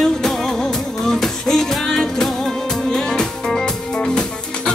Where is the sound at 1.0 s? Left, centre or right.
Centre.